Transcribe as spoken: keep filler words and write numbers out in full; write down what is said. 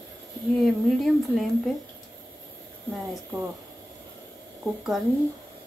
ये medium flame पे मैं इसको कुक कर रही हूँ।